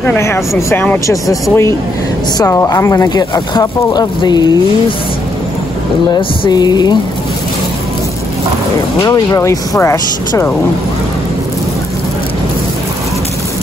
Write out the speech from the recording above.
We're gonna have some sandwiches this week, so I'm gonna get a couple of these. Let's see. They're really, really fresh too.